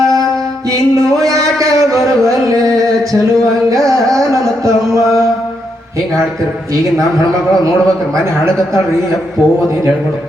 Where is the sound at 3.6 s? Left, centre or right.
Right.